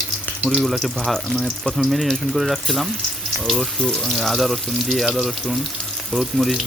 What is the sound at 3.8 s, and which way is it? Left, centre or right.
Speech, left.